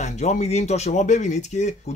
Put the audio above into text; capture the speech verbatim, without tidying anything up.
انجام می‌دیم تا شما ببینید که.